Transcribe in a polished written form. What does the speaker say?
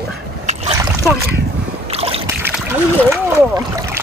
放下。哎呦，